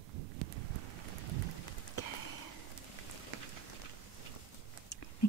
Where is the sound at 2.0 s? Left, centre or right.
Left.